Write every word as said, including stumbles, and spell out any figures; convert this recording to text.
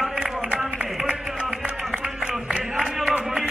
Importante. Cuéntenos, Kepa, cuéntenos. En el año dos mil.